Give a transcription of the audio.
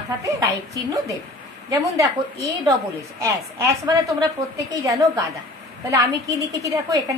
মাথাতে রাইট চিহ্ন দেবে। যেমন দেখো ASS, ass, ass মানে তোমরা প্রত্যেকেই জানো গাধা। তাহলে আমি কি লিখেছি দেখো এখানে।